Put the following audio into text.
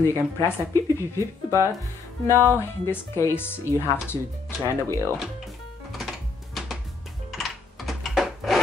You can press like beep, beep, beep, beep, but no, in this case you have to turn the wheel.